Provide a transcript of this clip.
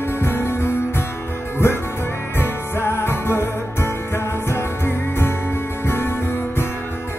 The ways I blood because of you.